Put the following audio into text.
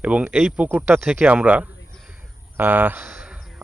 এবং এই পুকুরটা থেকে আমরা